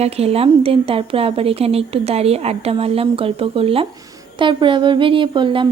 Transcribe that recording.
খেলাম, দেন তারপর আবার এখানে একটু দাঁড়িয়ে আড্ডা মারলাম, গল্প করলাম, তারপর আবার বেরিয়ে পড়লাম।